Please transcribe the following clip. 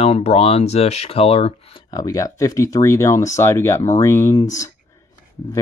Bronzish color. We got 53 there on the side. We got Marines.